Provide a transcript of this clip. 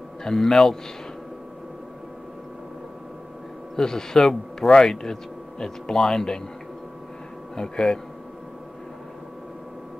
And melts. This is so bright, it's blinding. Okay.